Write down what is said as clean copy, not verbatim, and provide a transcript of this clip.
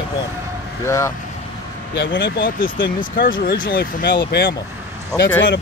One. Yeah. Yeah, when I bought this thing, this car's originally from Alabama. Okay. That's why the